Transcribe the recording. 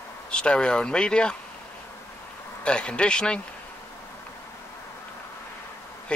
Stereo and media, air conditioning,